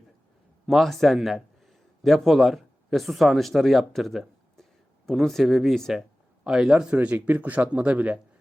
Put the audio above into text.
Mahzenler, depolar ve su sarnıçları yaptırdı. Bunun sebebi ise aylar sürecek bir kuşatmada bile.